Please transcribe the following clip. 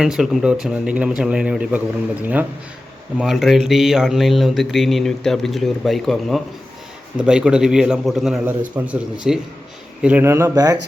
Friends, welcome to our channel. இன்றைக்கி நம்ம சேனலில் என்ன வீடியோ பார்க்க போகிறோம்னு பார்த்தீங்கன்னா, நம்ம ஆல்ரெடி ஆன்லைனில் வந்து க்ரீன் இன்விக்டா அப்படின்னு சொல்லி ஒரு பைக் வாங்கினோம். இந்த பைக்கோட ரிவ்யூ எல்லாம் போட்டிருந்தா நல்லா ரெஸ்பான்ஸ் இருந்துச்சு. இதில் என்னென்னா பேக்.